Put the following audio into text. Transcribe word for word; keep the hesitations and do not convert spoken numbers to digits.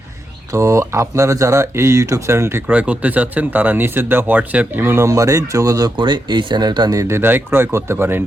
তো আপনারা যারা এই ইউটিউব চ্যানেলটি ক্রয় করতে চাচ্ছেন, তারা নিচের দেওয়া হোয়াটসঅ্যাপ ইমো নম্বরে যোগাযোগ করে এই চ্যানেলটা নির্দ্বিধায় ক্রয় করতে পারেন।